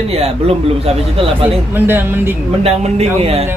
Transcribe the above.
Ya belum sampai situ lah, paling mendang-mending. Mendang-mending ya.